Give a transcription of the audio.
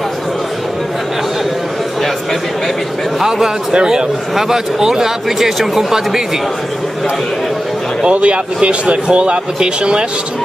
Yes, maybe. How about There we go. How about all the application compatibility? All the applications, the whole application list?